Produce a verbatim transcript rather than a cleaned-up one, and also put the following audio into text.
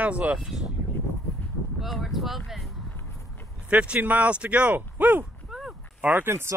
Miles left. Well, we're twelve in. fifteen miles to go. Woo! Woo! Arkansas.